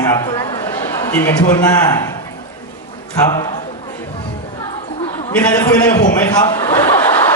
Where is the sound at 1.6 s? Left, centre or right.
Centre.